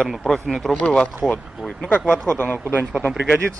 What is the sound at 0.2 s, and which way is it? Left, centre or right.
Speech, centre.